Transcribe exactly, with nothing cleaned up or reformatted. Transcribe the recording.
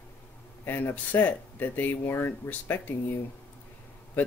and upset that they weren't respecting you. But